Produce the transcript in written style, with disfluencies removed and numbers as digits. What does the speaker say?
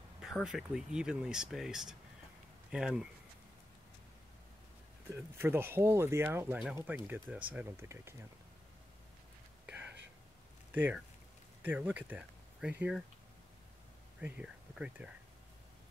Perfectly evenly spaced. And for the whole of the outline, I hope I can get this. I don't think I can. Gosh. There. There, look at that. Right here. Right here. Look right there.